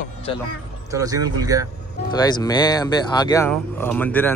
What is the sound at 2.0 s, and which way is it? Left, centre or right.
A man's voice, centre.